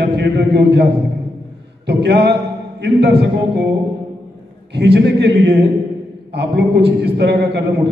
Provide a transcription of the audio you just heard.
Theatre की ओर जा सके। तो क्या इन दर्शकों को खींचने के लिए आप लोग कुछ इस तरह का कदम उठा?